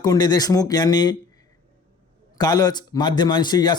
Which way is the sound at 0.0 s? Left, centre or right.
Centre.